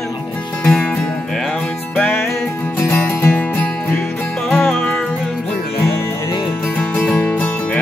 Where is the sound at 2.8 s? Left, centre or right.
Left.